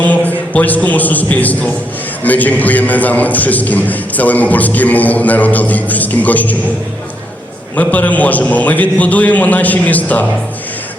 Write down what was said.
Польському суспільству. My dziękujemy Wam wszystkim, całemu polskiemu narodowi, wszystkim gościom. Ми переможемо, ми відбудуємо наші міста.